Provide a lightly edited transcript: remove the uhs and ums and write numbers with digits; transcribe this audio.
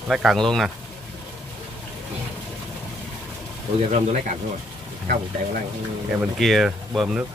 Lấy cần luôn nè. Tôi ra rơm tôi lấy cần thôi. Không chạy qua đây. Cái bên kia bơm nước.